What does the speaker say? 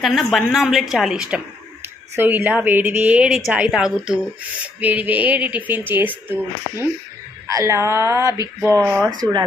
కన్నా bun omelette చాలా ఇష్టం. సో ఇలా వేడి వేడి చాయ్ తాగుతూ, వేడి వేడి టిఫిన్ చేస్తూ అలా బిగ్ బాస్ చూడాలి.